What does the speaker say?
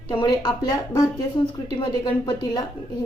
त्यामुळे आपल्या भारतीय संस्कृतीमध्ये गणपतीला.